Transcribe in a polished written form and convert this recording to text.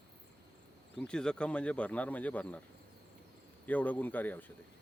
तुमची जखम म्हणजे भरणार म्हणजे भरणार, एवढं गुणकारी औषध आहे.